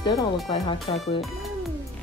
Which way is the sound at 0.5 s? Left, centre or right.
Centre.